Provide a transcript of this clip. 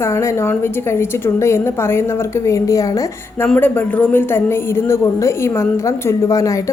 ആണ് non veg കഴിച്ചിട്ടുണ്ട് എന്ന് പറയുന്നവർക്ക് വേണ്ടിയാണ് നമ്മുടെ ബെഡ്റൂമിൽ തന്നെ ഇരുന്നു കൊണ്ട് ഈ മന്ത്രം ചൊല്ലുവാനായിട്ട്.